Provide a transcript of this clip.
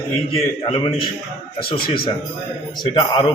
এই যে alumni association, সেটা আরও।